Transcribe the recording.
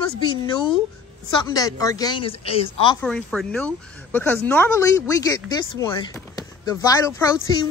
Must be new, something that Orgain is offering for new, because normally we get this one, the Vital Protein.